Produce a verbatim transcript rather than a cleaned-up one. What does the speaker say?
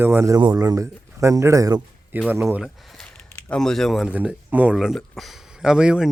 ശതമാനത്തിന് മുകളിലുണ്ട്. ഫ്രണ്ട് ടയറും ഈ പറഞ്ഞ പോലെ അമ്പത് ശതമാനത്തിന്റെ മുകളിലുണ്ട്. അപ്പോൾ ഈ വണ്ടി.